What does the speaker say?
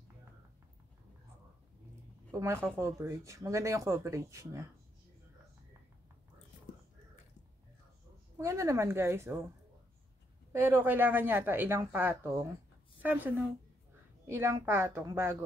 Kung may coverage. Maganda yung coverage niya. Maganda naman guys, oh. Pero kailangan yata ilang patong. Samson, no? Ilang patong bago.